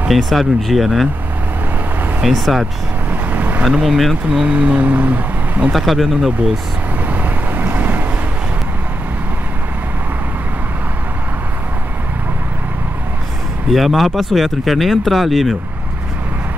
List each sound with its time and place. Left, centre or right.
0.1 s speech: centre
2.2 s speech: centre
3.1 s vehicle: right
3.8 s speech: centre
4.6 s speech: right
5.7 s speech: centre
7.1 s vehicle: right
13.7 s speech: centre